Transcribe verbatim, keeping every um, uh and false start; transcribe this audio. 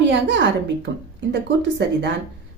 ஆரம்பிக்கும். இந்த கூற்று சரிதான்.